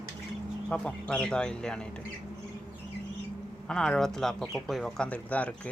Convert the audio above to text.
பார்ப்போம் வருதா இல்லையான்னுட்டு. ஆனால் அழவத்தில் அப்பப்போ போய் உக்காந்துக்கிட்டு தான் இருக்குது.